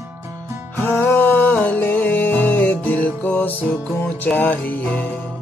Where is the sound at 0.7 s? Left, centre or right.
Left.